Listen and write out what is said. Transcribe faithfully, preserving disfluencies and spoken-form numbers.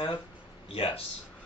Have? Yes.